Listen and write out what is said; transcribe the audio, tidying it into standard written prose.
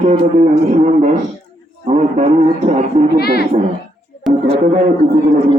আমি সুমন দাস, আমার বাড়ি হচ্ছে আব্দুলপুর দাসপাড়া। আমি গতবার উপজেলা।